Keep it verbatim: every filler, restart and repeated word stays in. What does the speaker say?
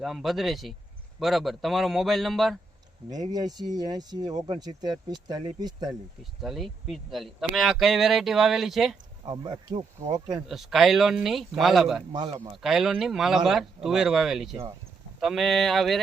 ગામ ભદ્રેસી, બરાબર. તમારો મોબાઈલ નંબર? નેવ્યાસી એંસી ઓગણસિત્તેર પિસ્તાલીસ પિસ્તાલીસ. પિસ્તાલીસ પિસ્તાલીસ. તમે આ કઈ વેરાયટી વાવેલી છે? આમ કયું ઓકે? સ્કાયલોનની માલાબાર. માલામાર. સ્કાયલોનની માલાબાર માલાબાર. તુવેર વાવેલી છે. હા. તમે આ વેરાયટી.